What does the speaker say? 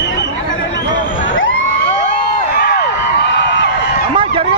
అమ్మా.